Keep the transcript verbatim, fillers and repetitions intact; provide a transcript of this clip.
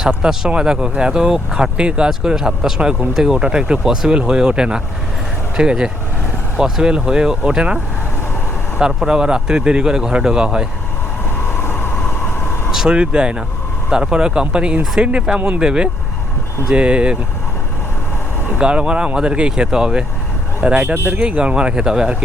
সাতটার সময় দেখো, এত খাটনির কাজ করে সাতটার সময় ঘুম থেকে ওঠাটা একটু পসিবল হয়ে ওঠে না, ঠিক আছে, পসিবল হয়ে ওঠে না। তারপর আবার রাত্রি দেরি করে ঘরে ঢোকা হয়, শরীর দেয় না। তারপরে কোম্পানি ইনসেন্টিভ এমন দেবে যে গাড় মারা আমাদেরকেই খেতে হবে, রাইডারদেরকেই গাড় মারা খেতে হবে আর কি।